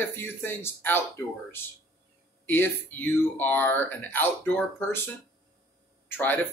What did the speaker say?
A few things outdoors. If you are an outdoor person, try to